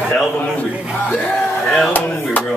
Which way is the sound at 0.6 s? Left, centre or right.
Left.